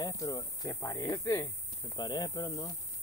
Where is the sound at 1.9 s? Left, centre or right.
Left.